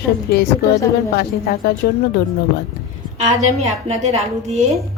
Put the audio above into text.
Press করে দেবেন। পাশে থাকার জন্য ধন্যবাদ। আজ আমি আপনাদের আলু দিয়ে